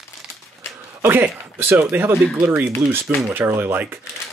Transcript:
Okay, so they have a big glittery blue spoon, which I really like.